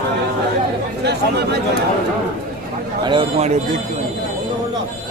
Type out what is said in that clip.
আরে ওরকম দেখতে।